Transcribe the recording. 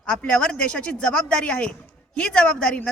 आपल्यावर देशाची जबाबदारी आहे. ही जबाबदारी.